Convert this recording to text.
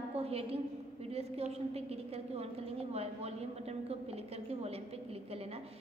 आपको heading videos के option पे क्लिक करके ऑन कर लेंगे, वॉल्यूम बटन को क्लिक करके वॉल्यूम पे क्लिक कर लेना।